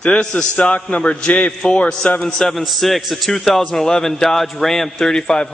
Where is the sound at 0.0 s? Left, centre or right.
Centre.